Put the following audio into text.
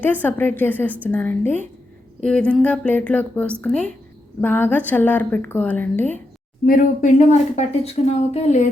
అయితే సపరేట్ చేసేస్తున్నానండి. ఈ విధంగా ప్లేట్లోకి పోసుకుని బాగా చల్లారి పెట్టుకోవాలండి. మీరు పిండి మరక పట్టించుకున్నా ఓకే, లేదు.